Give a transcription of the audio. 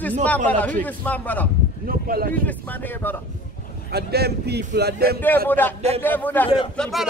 This man, brother? Who's this man, brother? No politics. Who's this man here, brother? A them people, a them, A devil that, a devil that. So, brother,